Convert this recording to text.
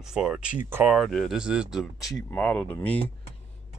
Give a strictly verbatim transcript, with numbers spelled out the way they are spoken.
For a cheap car, yeah, this is the cheap model to me.